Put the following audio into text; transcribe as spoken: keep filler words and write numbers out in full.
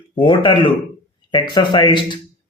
ఓటర్లు ఎక్సర్సైజ్డ్.